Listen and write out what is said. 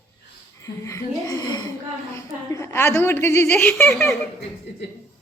आता उठ का जिजे.